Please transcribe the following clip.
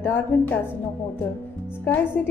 Darwin Casino Hotel. SkyCity.